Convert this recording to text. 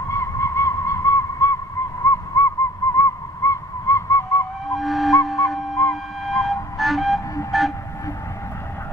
(no speech)